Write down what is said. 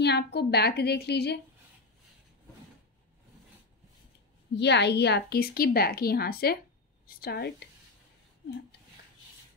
आपको बैक देख लीजिए, ये आएगी आपकी इसकी बैक, यहाँ से स्टार्ट यहाँ तक।